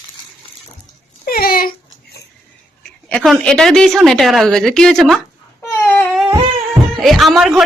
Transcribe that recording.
এখন এটা দিয়েছো না, এটা রাগ হয়ে গেছে। কি হয়েছে মা? এই আমার ঘরে।